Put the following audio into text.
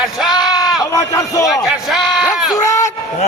425. 425. Surat.